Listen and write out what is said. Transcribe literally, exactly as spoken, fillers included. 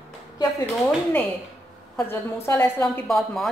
क्या फ़िरौन ने हज़रत मूसा अलैहिस्सलाम की बात मान?